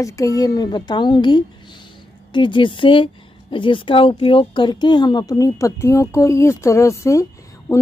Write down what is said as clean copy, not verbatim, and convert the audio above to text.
कहिए मैं बताऊंगी कि जिसका उपयोग करके हम अपनी पत्तियों को इस तरह से।